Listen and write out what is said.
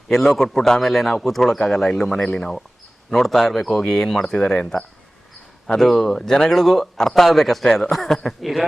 ಎಲ್ಲೋ ಕೊಟ್ಬಿಟ್ಟು ಆಮೇಲೆ ನಾವು ಕೂತ್ಕೊಳ್ಳೋಕ್ಕಾಗಲ್ಲ. ಇಲ್ಲೂ ಮನೆಯಲ್ಲಿ ನಾವು ನೋಡ್ತಾ ಇರ್ಬೇಕು ಹೋಗಿ ಏನು ಮಾಡ್ತಿದ್ದಾರೆ ಅಂತ. ಅದು ಜನಗಳಿಗೂ ಅರ್ಥ ಆಗ್ಬೇಕಷ್ಟೇ ಅದು.